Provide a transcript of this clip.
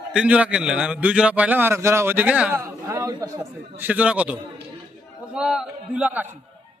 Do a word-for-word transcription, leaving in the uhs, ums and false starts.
তিন জোড়া কিনলেন, আমি দুই জোড়া পাইলাম আর এক জোড়া ওইদিকে। হ্যাঁ, ওই পাশে আছে। সে জোড়া কত? দুই লাখ আশি।